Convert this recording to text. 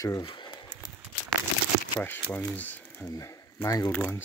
Of fresh ones and mangled ones.